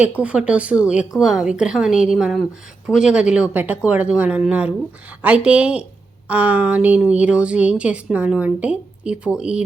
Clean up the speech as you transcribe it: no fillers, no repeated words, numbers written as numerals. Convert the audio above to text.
ఎక్కువ ఫొటోస్, ఎక్కువ విగ్రహం అనేది మనం పూజ గదిలో పెట్టకూడదు అని అన్నారు. అయితే నేను ఈరోజు ఏం చేస్తున్నాను అంటే ఈ.